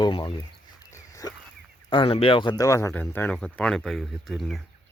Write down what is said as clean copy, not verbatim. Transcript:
બહુ માંગે. અને બે વખત દવા છાંટે ને ત્રણ વખત પાણી પાયું છે તુરને.